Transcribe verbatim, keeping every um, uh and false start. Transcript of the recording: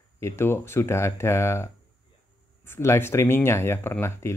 Itu sudah ada live streamingnya ya, pernah di.